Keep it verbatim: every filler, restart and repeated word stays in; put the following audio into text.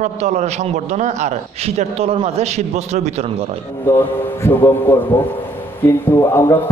প্রাপ্ত অলরের সংবর্ধনা আর শীতের তলর মাঝে শীতবস্ত্র বিতরণ করা হয়। সুন্দর সুগম করব, কিন্তু আমরা।